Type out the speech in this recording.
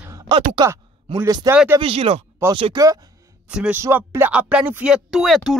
Antouka, moun Lestè rete vijilan, paske ti mesye yo ap planifye tou e tou.